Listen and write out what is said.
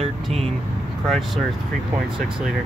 13 Chrysler 3.6 liter.